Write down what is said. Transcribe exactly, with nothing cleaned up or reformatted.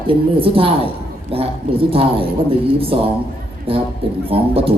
เป็นมือสุดท้ายนะฮะมือสุดท้ายวันที่ยี่สิบสองนะครับเป็นของปฐม